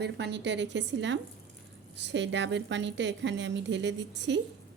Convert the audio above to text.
পানিটা রেখেছিলাম, সেই ডাবের পানিটা এখানে আমি ঢেলে দিচ্ছি।